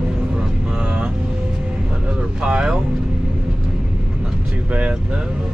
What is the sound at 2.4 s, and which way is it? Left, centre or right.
Speech, right.